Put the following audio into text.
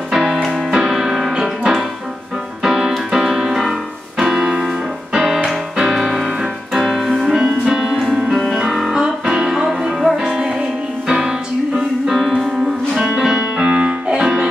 Hey, come on. Happy, happy birthday to you. And